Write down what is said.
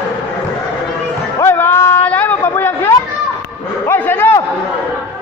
Hoy, wala mo pabuyag siya. Hoy, sino?